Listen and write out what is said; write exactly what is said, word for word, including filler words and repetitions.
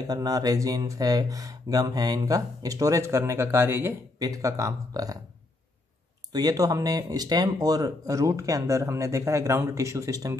करना, रेजिन्स है, गम है, इनका स्टोरेज करने का कार्य ये पिथ का काम होता है। तो ये तो हमने स्टेम और रूट के अंदर हमने देखा है ground tissue system.